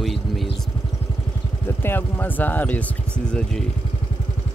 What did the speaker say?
Mesmo. Ainda tem algumas áreas que precisa de.